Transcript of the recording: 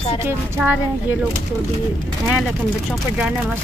के जा रहे हैं ये लोग तो भी हैं, लेकिन बच्चों को जाने।